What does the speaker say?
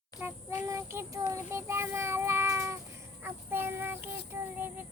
লাগবে নাকি তুলবি মালা, লাগবে নাকি তুলবি।